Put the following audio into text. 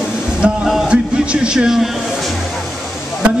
Na wybicie się na